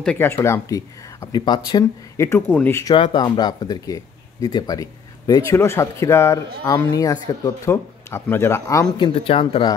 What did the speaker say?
থেকে আসলে আমটি আপনি পাচ্ছেন, এটুকু নিশ্চয়তা আমরা আপনাদেরকে দিতে পারি। তো এই ছিল সাতক্ষীরার আম নিয়ে আজকের তথ্য। আপনারা যারা আম কিনতে চান তারা।